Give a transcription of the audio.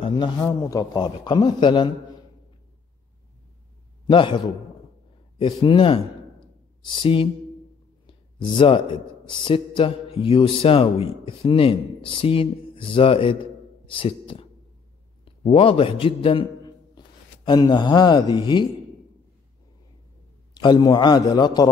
أنها متطابقة. مثلا لاحظوا 2 س زائد 6 يساوي 2 س زائد 6. واضح جدا أن هذه المعادلة.